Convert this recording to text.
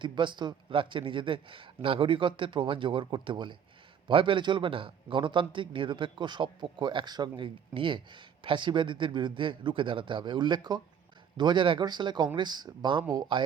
ব্যতিব্যস্ত রাখছে নিজেদের নাগরিকত্বের প্রমাণ জোগাড় করতে বলে। ভয় পেলে চলবে না, গণতান্ত্রিক নিরপেক্ষ সব পক্ষ একসঙ্গে নিয়ে ফ্যাসিবাদীদের বিরুদ্ধে রুখে দাঁড়াতে হবে। উল্লেখ্য, 2011 সালে কংগ্রেস, বাম ও